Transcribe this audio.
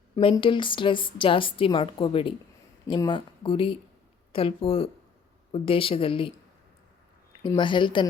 Mental stress ಜಾಸ್ತಿ ಮಾಡ್ಕೋಬೇಡಿ. ನಿಮ್ಮ ಗುರಿ ತಲುಪೋ ಉದ್ದೇಶದಲ್ಲಿ ನಿಮ್ಮ ಹೆಲ್ತನ್ನು.